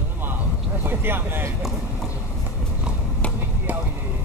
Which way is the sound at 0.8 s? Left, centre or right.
Right.